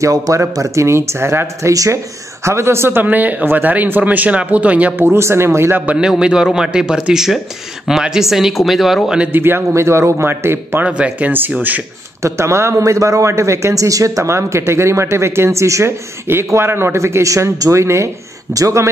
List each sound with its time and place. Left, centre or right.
0.0 s a man's voice: right
1.7 s speech: right
2.4 s speech: right
4.9 s a man's voice: right
5.9 s a man's voice: centre
9.3 s a man's voice: right
10.9 s speech: centre
12.2 s a man's voice: right